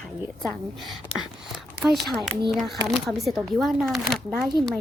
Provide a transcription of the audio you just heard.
เยอะจังอ่ะไฟฉายอันนี้นะคะ มีความพิเศษตรงที่ว่านางหักได้เห็นไหม